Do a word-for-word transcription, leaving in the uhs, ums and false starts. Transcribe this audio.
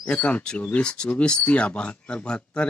एकम चौबीस, चौबीस तिया बहत्तर, बहत्तर।